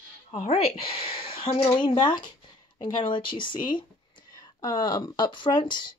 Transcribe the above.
All right, I'm gonna lean back and kind of let you see. Up front,